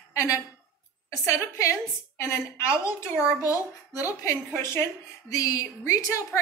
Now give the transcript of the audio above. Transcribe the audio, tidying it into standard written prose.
And a set of pins and an Owldorable little pin cushion. The retail price